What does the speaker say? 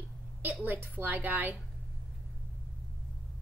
It licked Fly Guy.